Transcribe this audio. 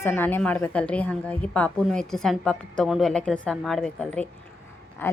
ನಾನೇ ಮಾಡ್ಬೇಕಲ್ರಿ. ಹಾಗಾಗಿ ಪಾಪುನೂ ಐತ್ರಿ, ಸಣ್ಣ ಪಾಪು ತೊಗೊಂಡು ಎಲ್ಲ ಕೆಲಸ ಮಾಡ್ಬೇಕಲ್ರಿ.